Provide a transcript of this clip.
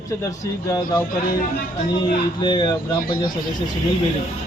पंचदर्शी गावकरी आणि इथले ग्रामपंचायत सदस्य सुनील बेली.